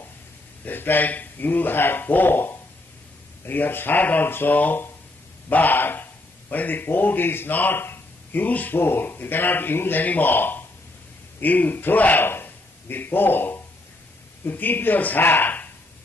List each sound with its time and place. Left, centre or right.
0.7 s a man's voice: left